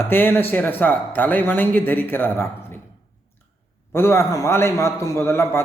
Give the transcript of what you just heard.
நதேன சிரசா தலை வணங்கி தரிக்கிறாராம் அப்படின்னு. பொதுவாக மாலை மாற்றும் போதெல்லாம்.